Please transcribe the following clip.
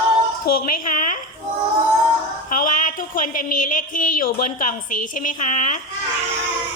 ถูกไหมคะ เพราะว่าทุกคนจะมีเลขที่อยู่บนกล่องสีใช่ไหมคะ